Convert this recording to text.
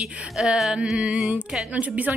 Cioè non c'è bisogno.